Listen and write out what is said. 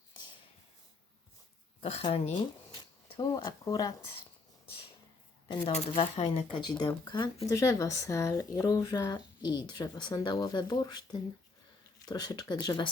Kochani, tu akurat będą dwa fajne kadzidełka. Drzewo sal i róża i drzewo sandałowe bursztyn. Troszeczkę drzewa.